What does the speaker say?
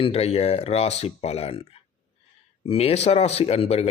இன்றைய ராசி பலன். மேசராசி அன்பர்கள்.